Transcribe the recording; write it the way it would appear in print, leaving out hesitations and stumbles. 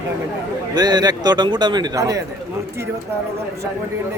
ഇത് രക്തോട്ടം കൂട്ടാൻ വേണ്ടിയിട്ടാണോ? അതെ, 124ഓളം പ്രഷർ പോയിന്റുകളിലേക്ക്.